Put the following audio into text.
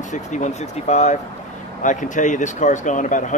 160, 165. I can tell you this car's gone about